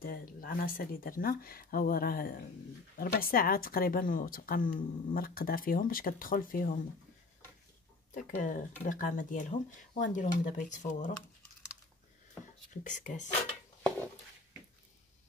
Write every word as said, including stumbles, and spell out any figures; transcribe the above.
العناصر اللي درنا. هو راه ربع ساعة تقريبا وتبقى مرقده فيهم باش كتدخل فيهم داك الإقامة ديالهم، وغنديرهم دابا يتفوروا في الكسكاس.